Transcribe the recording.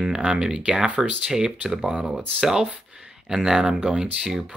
Maybe gaffer's tape to the bottle itself. And then I'm going to